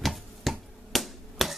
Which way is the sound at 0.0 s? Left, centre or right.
Centre.